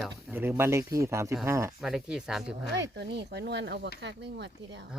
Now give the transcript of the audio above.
อย่าลืมบ้านเลขที่35 บ้านเลขที่35 เฮ้ยตัวนี้ข่อยนวลเอาบักคักได้งวดที่แล้ว